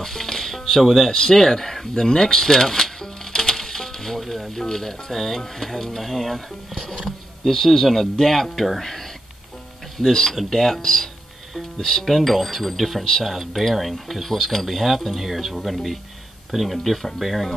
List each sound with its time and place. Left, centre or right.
0.0 s music: centre
0.7 s speech: centre
1.1 s a sound: centre
4.2 s music: centre
4.5 s speech: centre
6.7 s speech: centre
9.9 s speech: centre